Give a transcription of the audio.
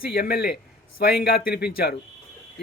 MLA స్వయంగా తినిపించారు.